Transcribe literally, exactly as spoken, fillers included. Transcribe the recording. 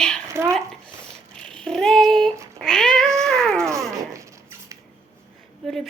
Ra Re Böyle bir